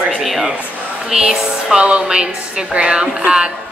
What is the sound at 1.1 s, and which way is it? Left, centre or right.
A woman's voice, centre.